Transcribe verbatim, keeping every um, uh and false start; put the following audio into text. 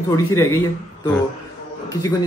थोड़ी सी रह गई है तो किसी को नहीं।